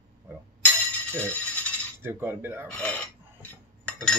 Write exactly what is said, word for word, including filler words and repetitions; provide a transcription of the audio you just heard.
Well, yeah, still quite a bit of alcohol. Let's go.